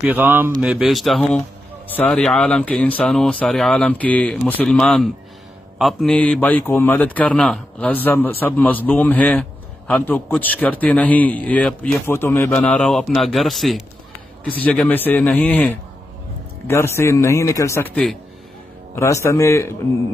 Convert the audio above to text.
पैगाम मैं भेजता हूँ सारे आलम के इंसानों, सारे आलम के मुसलमान, अपने भाई को मदद करना। गज़ा सब मज़लूम है, हम तो कुछ करते नहीं। ये फ़ोटो मैं बना रहा हूँ अपना घर से, किसी जगह में से नहीं है, घर से नहीं निकल सकते, रास्ते में।